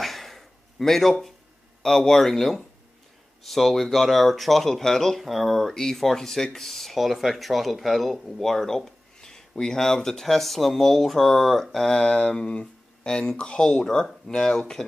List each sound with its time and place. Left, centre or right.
0.0 s a sound: centre
1.8 s speech: centre
11.9 s speech: left